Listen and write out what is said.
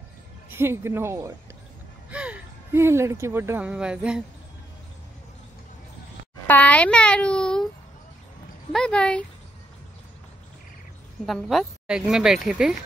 Ignore. ये लड़की बहुत ड्रामेबाज है। Bye मैरू, bye bye. बस बैग में बैठे थे।